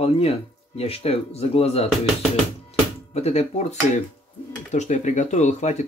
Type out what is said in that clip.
Вполне, я считаю, за глаза. То есть вот этой порции, то, что я приготовил, хватит.